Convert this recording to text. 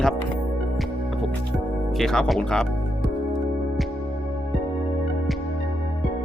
ครับ ครับผมโอเคครับ ขอบคุณครับ